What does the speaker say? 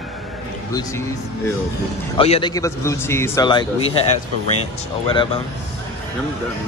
Blue cheese? Yeah, blue. Oh yeah, they give us blue cheese. So like we had asked for ranch or whatever.